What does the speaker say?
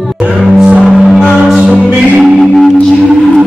So much for me.